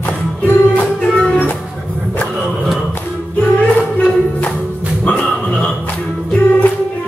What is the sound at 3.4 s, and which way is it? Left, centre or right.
Music, left.